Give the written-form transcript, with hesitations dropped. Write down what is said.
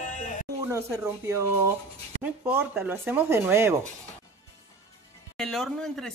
Uno se rompió. No importa, lo hacemos de nuevo. El horno entre